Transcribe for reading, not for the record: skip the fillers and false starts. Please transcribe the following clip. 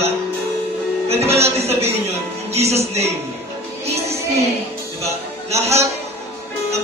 Pwede ba natin sabihin yun? In Jesus' name. Jesus' name. Diba? Lahat.